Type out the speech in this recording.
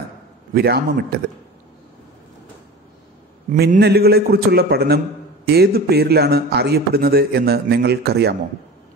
വിരാമമിട്ടത്. മിന്നലുകളെക്കുറിച്ചുള്ള പഠനം ഏതു പേരിലാണ് അറിയപ്പെടുന്നത് എന്ന് നിങ്ങൾക്കറിയാമോ?